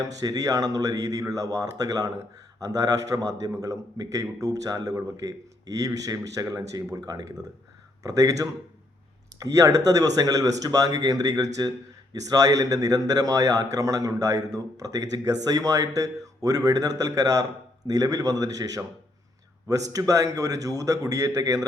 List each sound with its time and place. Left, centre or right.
0.0 s a man's voice: right